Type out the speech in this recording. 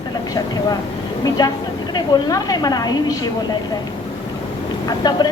लक्षात ठेवा. मी जास्त तिकडे बोलणार नाही, मला आईविषयी बोलायचं आहे. आतापर्यंत.